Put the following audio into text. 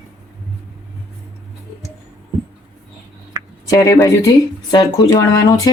ચારે બાજુથી સરખું જ વણવાનું છે.